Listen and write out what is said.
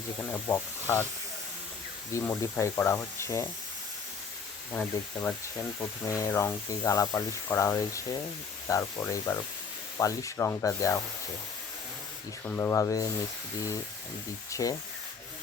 যেখানে বক্স খাট রিমডিফাই করা হচ্ছে। এখানে দেখতে পাচ্ছেন প্রথমে রংটি গালা পালিশ করা হয়েছে, তারপরে এবার পালিশ রংটা দেওয়া হচ্ছে। কি সুন্দরভাবে মিস্ত্রি দিচ্ছে।